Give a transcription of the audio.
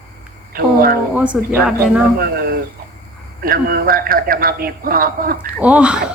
โอ้ ทวง โอ้ สุดยอดเลยเนาะ ละเมอ ละเมอว่าเขาจะมาบีบคอ โอ้